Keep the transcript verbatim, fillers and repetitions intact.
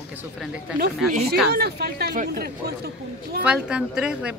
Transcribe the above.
Que sufren de esta ¿No enfermedad. funciona? ¿Falta algún repuesto puntual? Faltan tres repuestos.